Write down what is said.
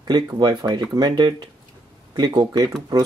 Click Wi-Fi recommended. Click OK to proceed.